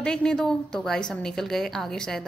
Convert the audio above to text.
देखने दो। तो गाइस हम निकल गए आगे शायद।